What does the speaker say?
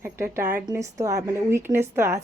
একটা টায়ার্ডনেস তো, মানে উইকনেস তো।